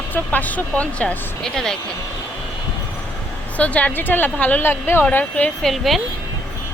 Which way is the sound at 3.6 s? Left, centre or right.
Left.